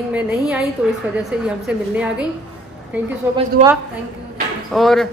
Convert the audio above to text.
में नहीं आई, तो इस वजह से ये हमसे मिलने आ गई। Thank you so much Dua. Thank you. और।